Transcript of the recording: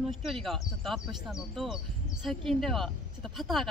の飛距離がちょっとアップしたのと、最近ではちょっとパターが。